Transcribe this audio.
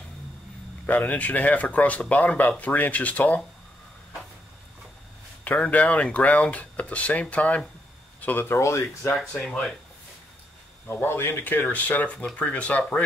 About an inch and a half across the bottom, about 3 inches tall. Turn down and ground at the same time so that they're all the exact same height. Now, while the indicator is set up from the previous operation,